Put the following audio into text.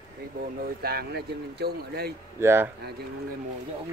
Thì bộ nội tạng là cho mình chôn ở đây. Dạ. À, cho người mộ cho ông.